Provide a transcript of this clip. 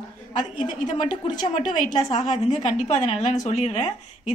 அது இதை மட்டும் குடித்தா மட்டும் வெயிட் லாஸ் ஆகாதுங்க. கண்டிப்பாக அதை நல்லா நான் சொல்லிடுறேன்.